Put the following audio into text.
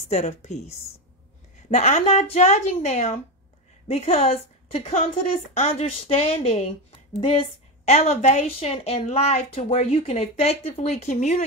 Instead of peace. Now, I'm not judging them, because to come to this understanding, this elevation in life to where you can effectively communicate.